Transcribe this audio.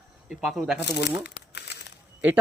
এই পাথর দেখাতে বলবো। এটা।